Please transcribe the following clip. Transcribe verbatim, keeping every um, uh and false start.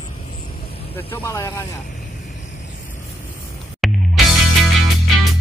Kita coba layangannya.